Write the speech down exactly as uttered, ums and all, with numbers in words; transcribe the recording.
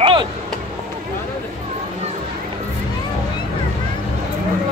عاد.